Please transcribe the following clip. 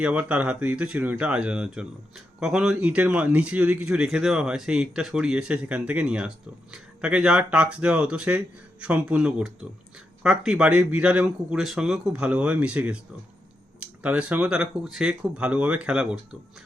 আবার তার হাতে দিত চিরুনিটা আঁচড়ানোর জন্য। কখনও ইটের নিচে যদি কিছু রেখে দেওয়া হয়, সেই ইটটা সরিয়ে সে সেখান থেকে নিয়ে আসতো। তাকে যা টাস্ক দেওয়া হতো সে সম্পূর্ণ করতো। কাকটি বাড়ির বিড়াল এবং কুকুরের সঙ্গে খুব ভালোভাবে মিশে গেছিলো। তাদের সঙ্গে সে খুব ভালোভাবে খেলা করতো।